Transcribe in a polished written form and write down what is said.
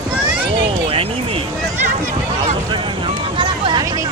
ও anime.